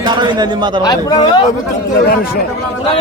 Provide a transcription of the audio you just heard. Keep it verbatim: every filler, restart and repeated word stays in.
বারোশো।